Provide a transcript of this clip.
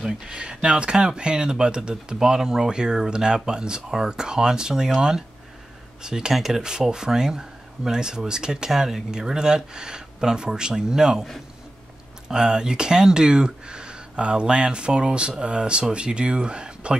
Now it's kind of a pain in the butt that the bottom row here where the nav buttons are constantly on, so you can't get it full frame. It would be nice if it was KitKat and you can get rid of that, but unfortunately no. You can do land photos, so if you do plug